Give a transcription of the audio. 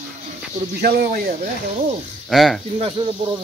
গরু বিশাল হবে ভাইয়া, হ্যাঁ? হ্যাঁ। 3 মাস হলে বড় হবে।